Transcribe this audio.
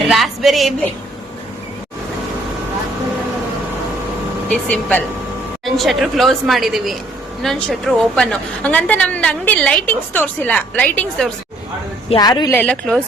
Raspberry simple. ಒಂದ್ ಶಟ್ರು close ಮಾಡಿದೀವಿ, ಇನ್ನೊಂದ್ ಶಟ್ರು ಓಪನ್. ಹಂಗಂತ ನಮ್ದು ಅಂಗಡಿ ಲೈಟಿಂಗ್ಸ್ ತೋರ್ಸಿಲ್ಲ. ಲೈಟಿಂಗ್ಸ್ ತೋರ್ಸ್. ಯಾರು ಇಲ್ಲ, ಎಲ್ಲ ಕ್ಲೋಸ್.